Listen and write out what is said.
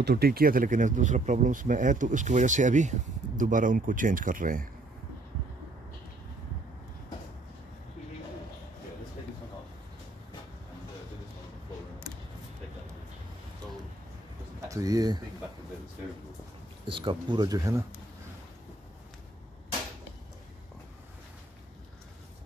तो ठीक किया था, लेकिन दूसरा प्रॉब्लम्स में है तो उसकी वजह से अभी दोबारा उनको चेंज कर रहे हैं। तो ये इसका पूरा जो है ना।